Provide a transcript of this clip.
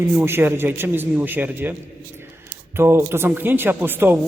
Miłosierdzia i czym jest miłosierdzie, to zamknięcie apostołów.